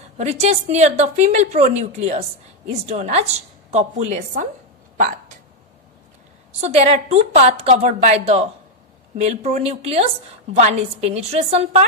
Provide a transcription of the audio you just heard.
reaches near the female pronucleus is known as copulation path. So there are two paths covered by the male pronucleus. One is penetration path.